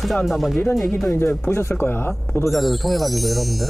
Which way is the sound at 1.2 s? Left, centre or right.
Left.